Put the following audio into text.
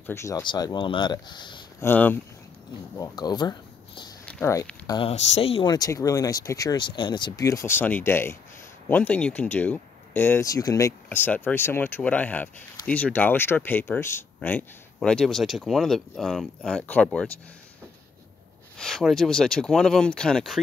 Pictures outside while I'm at it. Walk over. All right. Say you want to take really nice pictures and it's a beautiful sunny day. One thing you can do is you can make a set very similar to what I have. These are dollar store papers, right? What I did was I took one of the cardboards. What I did was I took one of them, kind of creased.